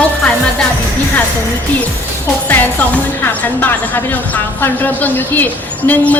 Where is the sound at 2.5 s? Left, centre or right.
Left.